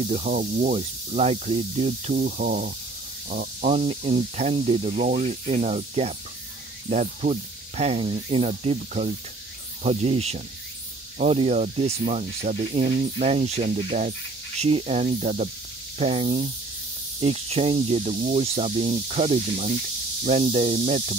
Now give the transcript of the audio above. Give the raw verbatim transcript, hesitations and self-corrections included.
Her words likely due to her uh, unintended role in a gaffe that put Peng in a difficult position. Earlier this month, the Im mentioned that she and the Peng exchanged words of encouragement when they met.